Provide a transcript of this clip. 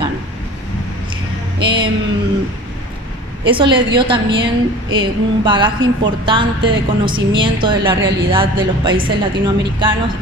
Eso le dio también un bagaje importante de conocimiento de la realidad de los países latinoamericanos.